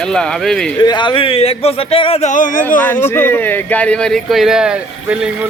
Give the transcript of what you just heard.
আল্লাহ হাবিবি। আমি এক বছর টাকা দাও। মানছি গাড়ি বাড়ি কইরা বিল্ডিং।